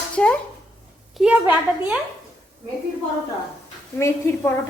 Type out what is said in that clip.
কি হবে আটা দিয়ে? মেথির পরোটা। মেথির পরোটা।